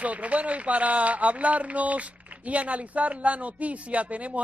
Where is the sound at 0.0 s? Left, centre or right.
Right.